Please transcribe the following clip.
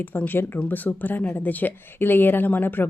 Function ரொம்ப சூப்பராக நடந்துச்சு. இதில் ஏராளமான